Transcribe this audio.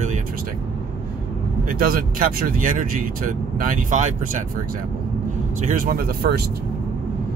Really interesting. It doesn't capture the energy to 95%, for example. So here's one of the first.